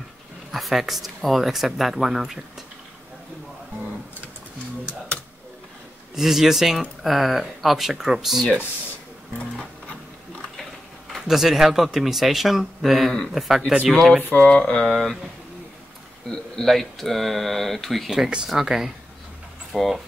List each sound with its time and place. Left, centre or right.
0.5 s speech: centre
6.1 s speech: centre
11.2 s speech: centre
14.2 s speech: left
14.6 s a sound: centre
16.3 s speech: centre
18.1 s speech: centre